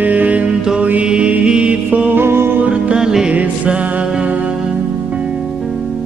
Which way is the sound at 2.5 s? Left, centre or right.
Right.